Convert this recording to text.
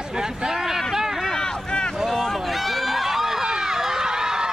Oh my goodness.